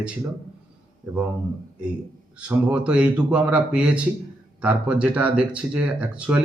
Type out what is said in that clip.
ছিল এবং এই সম্ভবত এইটুকু আমরা পেয়েছি। তারপর যেটা দেখছি যে অ্যাকচুয়ালি।